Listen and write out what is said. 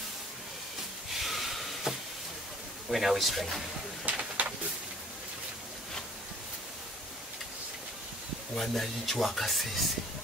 When are we striking? Wananchi wa Kasese.